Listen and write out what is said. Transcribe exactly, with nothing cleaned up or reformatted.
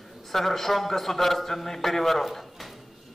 Совершен государственный переворот.